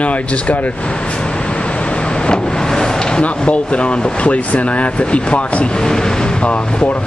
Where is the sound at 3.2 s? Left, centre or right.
Left.